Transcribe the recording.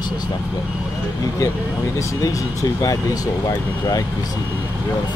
And stuff, but you get, I mean, these aren't too bad, these sort of wagon and drag, because you're on a